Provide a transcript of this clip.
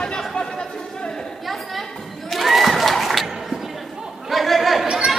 Jasne?